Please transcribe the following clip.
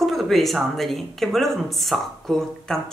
Comprato pure i sandali che volevo un sacco,